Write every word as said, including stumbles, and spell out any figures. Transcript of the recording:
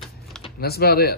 And that's about it.